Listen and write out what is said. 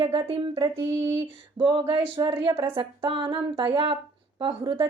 గతిం ప్రతి భోగైశ్వర్య ప్రసక్తానం తయా పహృత.